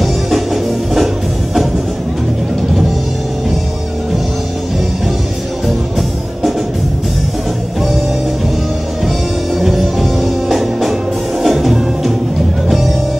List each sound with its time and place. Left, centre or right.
0.0 s music: centre
9.6 s music: centre